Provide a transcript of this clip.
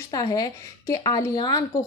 है कि आलियान को।